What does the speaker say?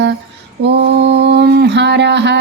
Om Hara.